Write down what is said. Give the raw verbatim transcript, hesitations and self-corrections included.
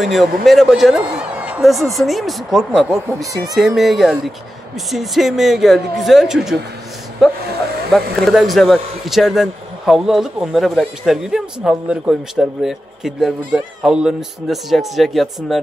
Oynuyor bu. Merhaba canım. Nasılsın, iyi misin? Korkma korkma, biz seni sevmeye geldik. Biz seni sevmeye geldik güzel çocuk. Bak bak ne kadar güzel bak. İçeriden havlu alıp onlara bırakmışlar, görüyor musun? Havluları koymuşlar buraya. Kediler burada havluların üstünde sıcak sıcak yatsınlar.